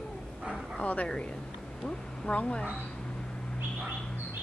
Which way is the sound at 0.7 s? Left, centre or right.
Left.